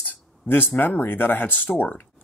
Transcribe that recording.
this memory that I had stored.